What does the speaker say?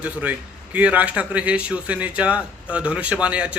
सुरू आहे की राज ठाकरे हे शिवसेनेच्या धनुष्यबाण या.